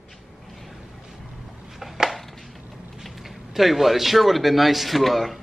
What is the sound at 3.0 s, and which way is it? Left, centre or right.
A man's voice, centre.